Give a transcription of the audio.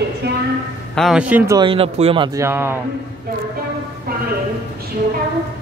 还有新左营的普悠玛自强号。